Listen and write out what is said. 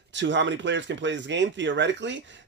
to how many players can play this game, theoretically.